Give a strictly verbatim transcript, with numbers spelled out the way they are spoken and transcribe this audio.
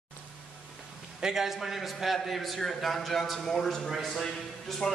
Hey guys, my name is Pat Davis here at Don Johnson Motors in Rice Lake. Just want